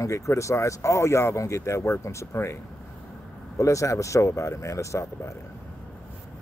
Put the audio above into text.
Gonna get criticized. All y'all gonna get that work from Supreme. But let's have a show about it, man. Let's talk about it.